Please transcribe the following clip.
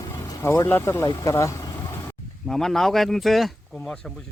आवडला तर लाईक करा. मामा, नाव काय तुमचं? कुमार शंभू.